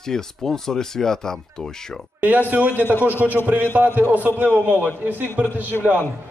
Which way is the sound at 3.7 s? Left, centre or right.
Right.